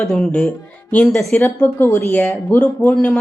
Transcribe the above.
உண்டு. இந்த சிறப்புக்கு உரிய குரு பூர்ணிமா.